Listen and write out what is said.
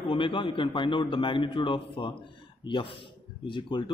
Omega, you can find out the magnitude of F is equal to.